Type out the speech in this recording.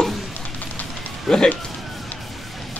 Wrecked.